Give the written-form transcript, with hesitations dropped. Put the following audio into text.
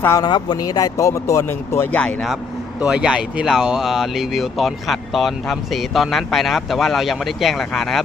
เช้านะครับ วันนี้ได้โต๊ะมาตัวหนึ่งตัวใหญ่นะครับ ตัวใหญ่ที่เรารีวิวตอนขัดตอนทำสีตอนนั้นไปนะครับ แต่ว่าเรายังไม่ได้แจ้งราคานะครับ